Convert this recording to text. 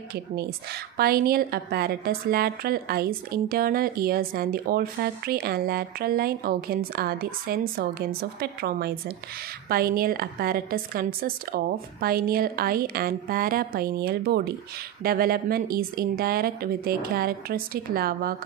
Kidneys. Pineal apparatus, lateral eyes, internal ears and the olfactory and lateral line organs are the sense organs of Petromyzon. Pineal apparatus consists of pineal eye and parapineal body. Development is indirect with a characteristic larva.